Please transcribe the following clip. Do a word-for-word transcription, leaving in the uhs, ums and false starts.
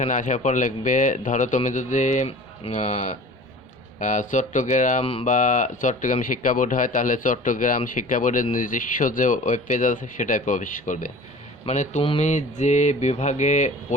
এখানে আসার পর লিখবে, ধরো তুমি যদি চট্টগ্রাম বা চট্টগ্রাম শিক্ষা বোর্ড হয়, তাহলে চট্টগ্রাম শিক্ষা বোর্ডের নিজস্ব যে ওয়েব পেজ আছে সেটায় প্রবেশ করবে। মানে তুমি যে বিভাগে।